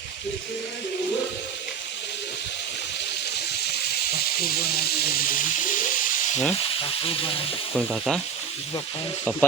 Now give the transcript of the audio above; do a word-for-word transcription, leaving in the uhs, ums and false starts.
हां, कोण काका? पप्पा.